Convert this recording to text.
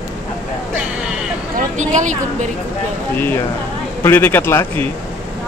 Kalau tinggal ikut berikutnya. Iya. Beli tiket lagi.